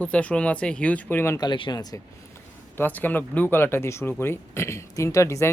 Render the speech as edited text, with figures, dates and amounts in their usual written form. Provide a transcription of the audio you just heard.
খুচরা শোরুম আছে, হিউজ পরিমাণ কালেকশন আছে। তো আজকে আমরা ব্লু কালারটা দিয়ে শুরু করি। তিনটা ডিজাইন।